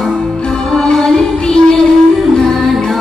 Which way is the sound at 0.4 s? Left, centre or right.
Centre.